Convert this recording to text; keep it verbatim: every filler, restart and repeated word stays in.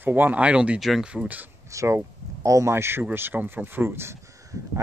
For one, I don't eat junk food, so all my sugars come from fruit.